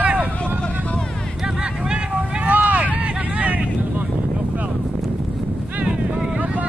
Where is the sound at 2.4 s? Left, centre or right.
Right.